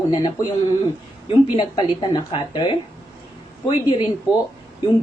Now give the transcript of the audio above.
Una na po yung pinagpalitan na cutter. Pwede rin po yung